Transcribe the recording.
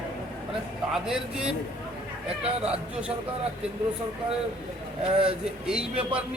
মানে তাদের যে একটা রাজ্য সরকার আর কেন্দ্র সরকারের যে এই ব্যাপার নিয়ে।